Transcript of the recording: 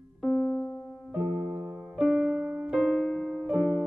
(no speech)